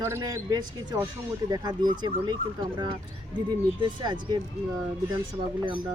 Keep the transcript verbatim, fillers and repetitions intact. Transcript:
ধরনের বেশ কিছু অসঙ্গতি দেখা দিয়েছে বলেই কিন্তু আমরা দিদির নির্দেশে আজকে বিধানসভাগুলি আমরা।